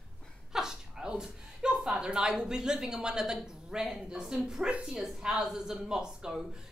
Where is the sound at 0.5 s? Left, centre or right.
Centre.